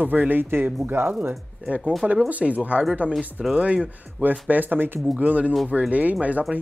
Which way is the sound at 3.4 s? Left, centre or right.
Centre.